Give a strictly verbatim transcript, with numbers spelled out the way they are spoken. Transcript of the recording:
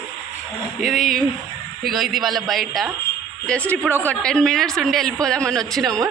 ఇది ఇగో ఇది వాళ్ళ బయట. జస్ట్ ఇప్పుడు ఒక టెన్ మినిట్స్ ఉండి వెళ్ళిపోదామని వచ్చినాము.